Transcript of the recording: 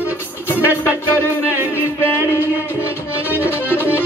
मैं टक्कर महंगी पैनी ऐ।